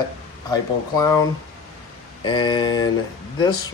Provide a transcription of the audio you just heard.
Hypo Clown. And this